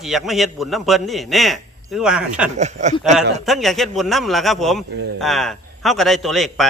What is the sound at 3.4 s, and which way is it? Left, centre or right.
A man's voice, centre.